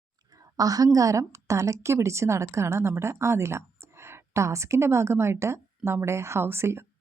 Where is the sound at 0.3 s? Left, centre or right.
Right.